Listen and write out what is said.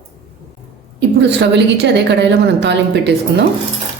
ఇప్పుడు స్టవ్ వెలిగించి అదే కడాయిలో మనం తాలింపు పెట్టేసుకుందాం.